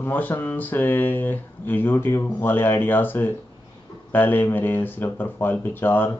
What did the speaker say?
Promotion से YouTube वाले idea से पहले मेरे सिर्फ प्रोफाइल पे 4।